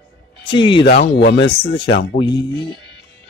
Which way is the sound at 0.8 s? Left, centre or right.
Left.